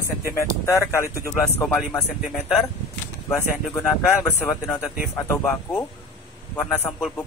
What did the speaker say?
cm kali 17,5 cm. Bahasa yang digunakan bersifat denotatif atau baku. Warna sampul buku.